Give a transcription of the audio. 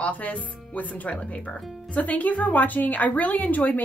Office with some toilet paper. So thank you for watching. I really enjoyed making